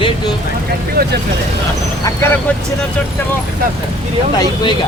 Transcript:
అక్కడికి వచ్చిన చుట్టము అయిపోయిగా.